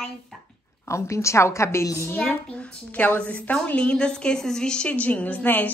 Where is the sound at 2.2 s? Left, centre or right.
Centre.